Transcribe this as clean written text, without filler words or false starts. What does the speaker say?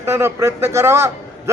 प्रयत्न करावा.